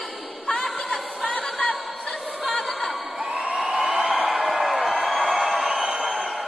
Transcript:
హార్దిక స్వాగతం, సుస్వాగతం.